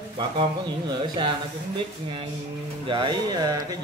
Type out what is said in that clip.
Bà con có những người ở xa nó cũng không biết gửi cái.